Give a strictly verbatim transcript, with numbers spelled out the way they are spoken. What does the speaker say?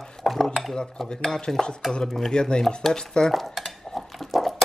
brudzić dodatkowych naczyń. Wszystko zrobimy w jednej miseczce.